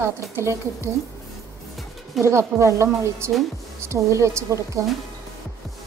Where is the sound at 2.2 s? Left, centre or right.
Right.